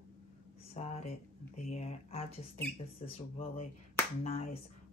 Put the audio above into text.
Side it there. I just think this is really nice.